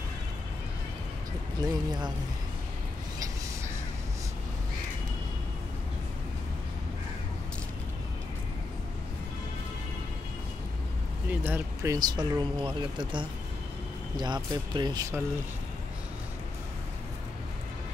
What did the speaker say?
कितने याद है। इधर प्रिंसिपल रूम हुआ करता था, जहाँ पे प्रिंसिपल।